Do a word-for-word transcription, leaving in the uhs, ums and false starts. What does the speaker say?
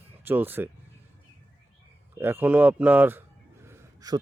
চলছে। এখনও আপনার।